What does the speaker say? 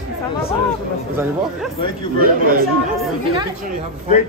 Vous allez voir? Thank you very much. Picture you have.